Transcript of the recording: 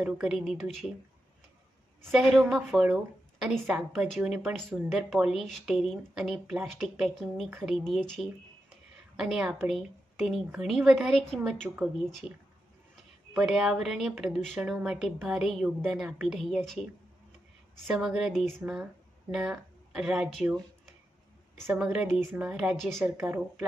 શરૂ કરી દીધું છે. શહેરોમાં ફળો અને શાકભાજીઓને પણ સુંદર પોલિસ્ટેરીન અને પ્લાસ્ટિક પેકિંગની ખરીદીએ છીએ અને આપણે તેની ઘણી વધારે કિંમત ચૂકવીએ છીએ. પર્યાવરણીય પ્રદૂષણો માટે ભારે યોગદાન આપી રહ્યા છે. સમગ્ર દેશમાં રાજ્ય સરકારો.